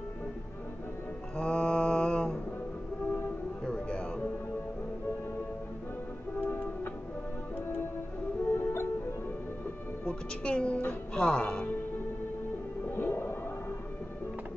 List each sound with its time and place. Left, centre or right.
1.3 s mantra: centre
3.0 s music: left
3.6 s music: centre
6.3 s music: left
10.0 s a woman's voice: centre
12.8 s whale vocalization: left